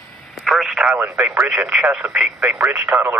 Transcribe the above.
First Highland Bay Bridge and Chesapeake Bay Bridge Tunnel.